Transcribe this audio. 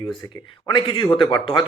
ইউএসএকে, অনেক কিছুই হতে পারতো হয়তো।